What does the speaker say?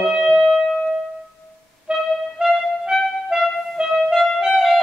(no speech)